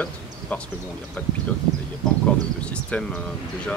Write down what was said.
Parce que bon, il n'y a pas de pilote, il n'y a pas encore de système déjà.